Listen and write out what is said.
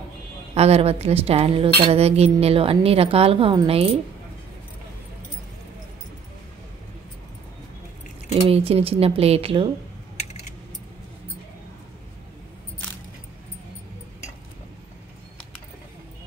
అగరబత్తుల స్టాండ్లు, తర్వాత గిన్నెలు అన్ని రకాలుగా ఉన్నాయి. ఇవి చిన్న చిన్న ప్లేట్లు.